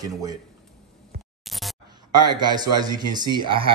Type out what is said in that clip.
with. All right, guys, so as you can see, I have